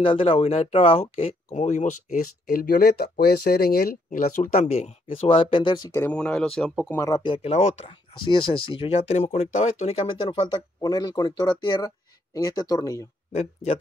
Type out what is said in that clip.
De la bobina de trabajo, que como vimos es el violeta, puede ser en el azul también. Eso va a depender si queremos una velocidad un poco más rápida que la otra. Así de sencillo, ya tenemos conectado esto, únicamente nos falta poner el conector a tierra en este tornillo. ¿Ven? Ya.